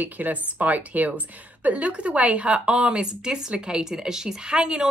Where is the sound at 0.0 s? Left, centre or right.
Right.